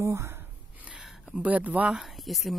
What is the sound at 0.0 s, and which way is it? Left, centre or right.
Speech, right.